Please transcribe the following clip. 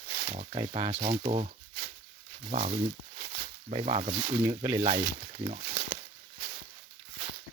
พอไก่ป่าสองตัว ว่าวใบว่าวกับอีเนื้อก็เลยไล่พี่น้อง